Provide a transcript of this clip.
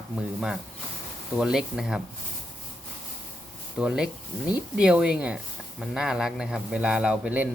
มือมาก ตัวเล็กนะครับ ตัวเล็กนิดเดียวเองอ่ะ มันน่ารักนะครับ เวลาเราไปเล่น